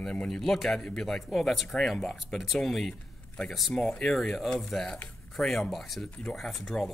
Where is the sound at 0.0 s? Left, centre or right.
Centre.